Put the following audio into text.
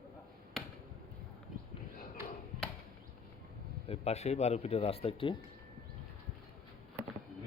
এই পাশেই 12 ফিটের রাস্তা একটি।